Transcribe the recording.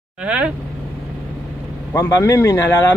Kwamba mimi nalala.